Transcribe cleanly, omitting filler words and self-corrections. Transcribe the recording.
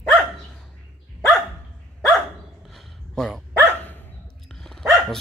Voilà.